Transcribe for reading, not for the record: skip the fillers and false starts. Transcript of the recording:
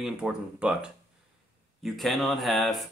Important but. You cannot have